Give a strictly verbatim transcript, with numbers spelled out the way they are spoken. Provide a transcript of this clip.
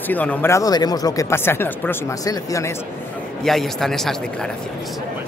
Sido nombrado, veremos lo que pasa en las próximas elecciones y ahí están esas declaraciones.